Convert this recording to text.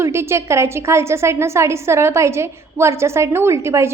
उलटी चेक करायची. खालच्या साईडनं साडी सरळ पाहिजे, वरच्या साईडनं उलटी पाहिजे.